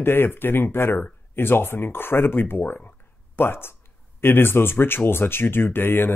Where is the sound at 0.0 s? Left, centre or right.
Left.